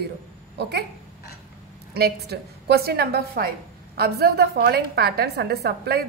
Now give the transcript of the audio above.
Okay. Next, question number 5. Observe the following patterns and supply.